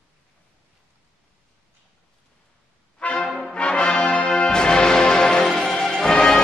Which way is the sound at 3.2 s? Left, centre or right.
Centre.